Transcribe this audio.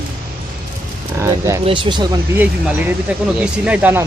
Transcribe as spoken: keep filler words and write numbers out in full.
হ্যাঁ, দেখ। পুরো স্পেশাল, মানে ভিআইপি মাল, এর ভিতরে কোনো বিসি নাই, দানা।